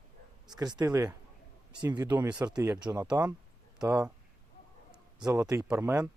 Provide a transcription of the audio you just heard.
Скрестили всім відомі сорти, як Джонатан та Золотий Пармен.